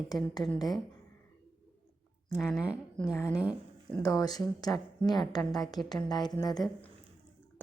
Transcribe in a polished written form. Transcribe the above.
ഇട്ടിട്ടുണ്ട്. അങ്ങനെ ഞാൻ ദോശയും ചട്നിയാട്ടോ ഉണ്ടാക്കിയിട്ടുണ്ടായിരുന്നത്.